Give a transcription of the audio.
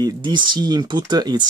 DC input, it's